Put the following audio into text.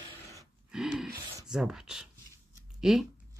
Zobacz. I?